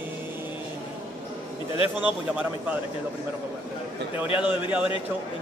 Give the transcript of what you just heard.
Mi teléfono, pues llamar a mis padres, que es lo primero que voy a hacer. En teoría lo debería haber hecho.